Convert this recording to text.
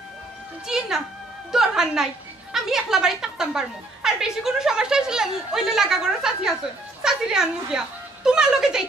জি না, দরকার নাই, আমি একলা বাড়িত থাকতাম পারমু। আর বেশি কুনু সমস্যা অইলে লাগা ঘরর চাচি আছে, চাচিরে আনমু গিয়া, তুমার লগে যাইতাম।